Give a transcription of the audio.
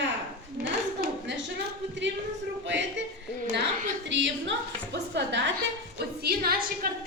Так, наступне, що нам потрібно зробити, нам потрібно поскладати оці наші картини.